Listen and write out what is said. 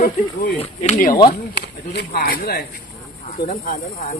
เอ็นเหนียววะ ไอ้ตัวนั้นผ่านหรือไง ตัวนั้นผ่านตัวนั้นผ่าน